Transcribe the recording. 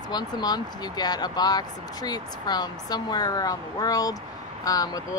Once a month you get a box of treats from somewhere around the world with a